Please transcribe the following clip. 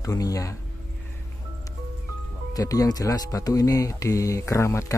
Dunia. Jadi yang jelas batu ini dikeramatkan.